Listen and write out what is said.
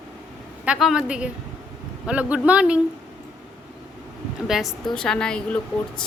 তাকাও আমার দিকে, বলো গুড মর্নিং। ব্যস্ত সানা এগুলো করছে।